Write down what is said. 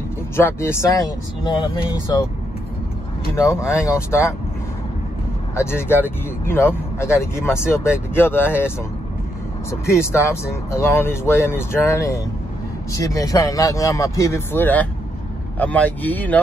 Drop this science, you know what I mean? So, you know, I ain't gonna stop. I just gotta get, you know, I gotta get myself back together. I had some pit stops and along this way in this journey, and shit been trying to knock me out my pivot foot. I might get, you know,